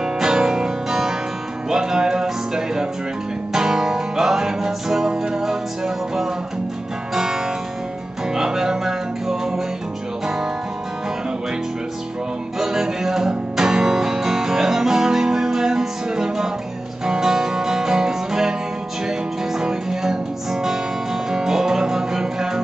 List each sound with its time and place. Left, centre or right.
0.0 s music: centre
12.5 s music: centre